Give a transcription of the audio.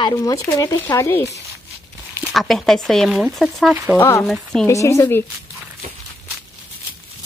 Um monte pra me apertar, olha isso. Apertar isso aí é muito satisfatório, né? Mas assim. Deixa eles ouvir.